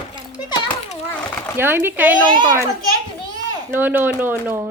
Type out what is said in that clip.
พี่ไก่ของหนูอ่ะ เดี๋ยวให้พี่ไกด์ลงก่อน ของเกสอยู่นี่ No, no, no, no.